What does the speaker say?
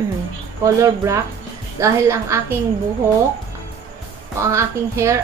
Color black dahil ang aking buhok o ang aking hair.